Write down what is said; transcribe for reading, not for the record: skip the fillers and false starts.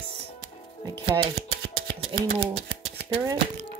Okay, is there any more spirit?